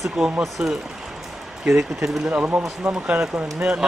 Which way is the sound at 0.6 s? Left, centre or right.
Right.